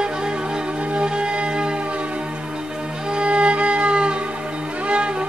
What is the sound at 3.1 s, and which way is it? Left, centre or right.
Music, right.